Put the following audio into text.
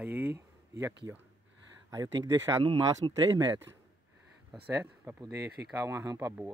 Aí e aqui, ó. Aí eu tenho que deixar no máximo 3 metros, tá certo? Para poder ficar uma rampa boa.